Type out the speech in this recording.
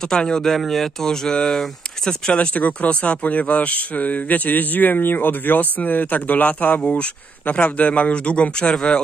Totalnie ode mnie to, że chcę sprzedać tego crossa, ponieważ wiecie, jeździłem nim od wiosny tak do lata, bo już naprawdę mam już długą przerwę.